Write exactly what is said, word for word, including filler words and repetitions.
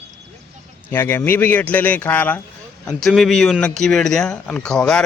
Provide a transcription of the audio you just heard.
या घ्या, मी बी घेतलेले आहे खायला आणि तुम्ही बी येऊन नक्की भेट द्या आणि खवागार.